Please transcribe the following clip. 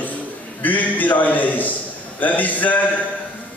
Büyük bir aileyiz ve bizler.